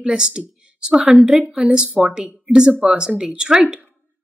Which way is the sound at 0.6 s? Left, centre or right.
Centre.